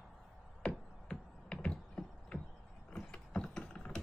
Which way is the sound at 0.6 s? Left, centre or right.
Centre.